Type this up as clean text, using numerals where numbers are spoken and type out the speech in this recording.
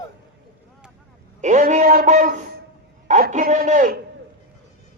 AVR bulls Akkineni.